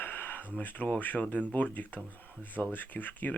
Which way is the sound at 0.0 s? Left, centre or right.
Left.